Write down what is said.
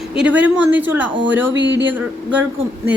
ഇരുവരും ഒന്നിച്ചുള്ള ഓരോ വീഡിയോകൾക്കും.